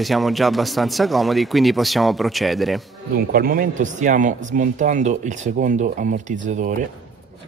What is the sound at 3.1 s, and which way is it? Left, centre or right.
Speech, right.